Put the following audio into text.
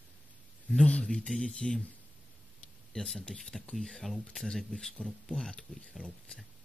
No, víte, děti, já jsem teď v takové chaloupce, řekl bych skoro pohádkový chaloupce.